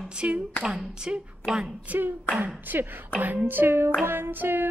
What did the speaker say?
2 1 2 1 2 1 2 1 2 1 2.